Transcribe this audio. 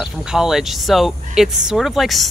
From college. So it's sort of like